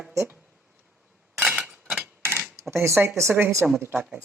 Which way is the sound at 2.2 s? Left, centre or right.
Right.